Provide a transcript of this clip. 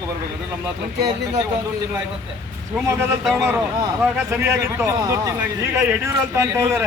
ಬರ್ಬೇಕಂದ್ರೆ ನಮ್ಮ ಹತ್ರ ಮುಂಚೆ ಎಲ್ಲಿಂದ 1 ತಿಂಗಳಾಯ್ತಂತೆ. ಶಿವಮೊಗ್ಗದಲ್ಲಿ ತಗೊಂಡವರು ಅವಾಗ ಸರಿಯಾಗಿತ್ತು. ಈಗ ಯಡಿಯೂರಲ್ಲಿ ತಗೊಂತ ಇದಾರೆ.